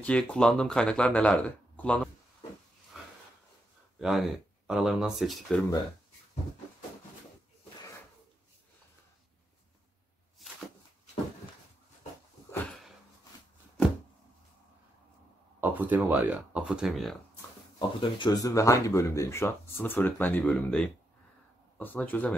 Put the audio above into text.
Peki kullandığım kaynaklar nelerdi? Kullandığım yani aralarından seçtiklerim ve Apotemi var ya. Apotemi ya. Apotemi çözdüm ve hangi bölümdeyim şu an? Sınıf öğretmenliği bölümündeyim. Aslında çözemedim.